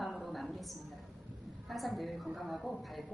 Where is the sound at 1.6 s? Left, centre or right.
Centre.